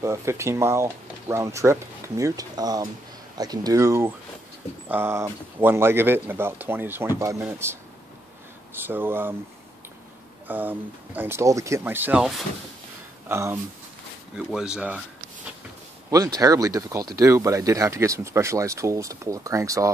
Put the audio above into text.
A 15-mile round trip commute. I can do one leg of it in about 20 to 25 minutes. So I installed the kit myself. It wasn't terribly difficult to do, but I did have to get some specialized tools to pull the cranks off.